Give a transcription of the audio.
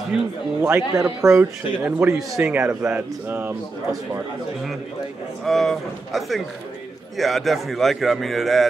Do you like that approach, and what are you seeing out of that thus far? I think, yeah, I definitely like it. I mean, it